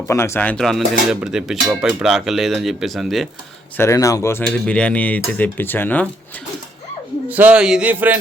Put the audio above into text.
నాకు సాయంత్రం అన్నం తినేటప్పుడు తెప్పించు పాప, ఇప్పుడు ఆకలి లేదని చెప్పేసి అంది. సరే, నా కోసం అయితే బిర్యానీ అయితే తెప్పించాను. సో ఇది ఫ్రెండ్స్.